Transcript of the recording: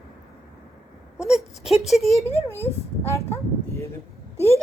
Bunu kepçe diyebilir miyiz Ertan? Diyelim. Diyelim.